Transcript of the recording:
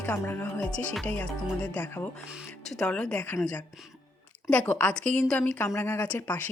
কামরাঙা হয়েছে সেটাই আজ তোমাদের দেখাবো। তো চলো দেখানো যাক। দেখো আজকে কিন্তু আমি কামরাঙা গাছের পাশে।